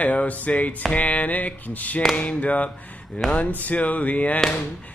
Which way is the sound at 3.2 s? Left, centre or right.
Left.